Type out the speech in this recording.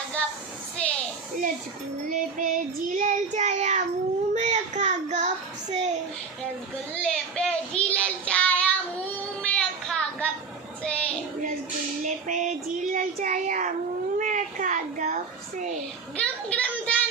गप से। रसगुल्ले पे जी ललचाया मुंह में रखा गप से। रसगुल्ले पे जी ललचाया मुंह में रखा गप से। रसगुल्ले पे जी ललचाया मुंह में रखा गप से। गरम गरम था।